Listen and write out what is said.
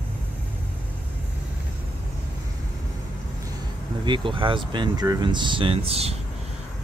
The vehicle has been driven since.